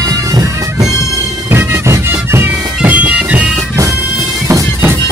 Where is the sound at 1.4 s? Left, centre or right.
Right.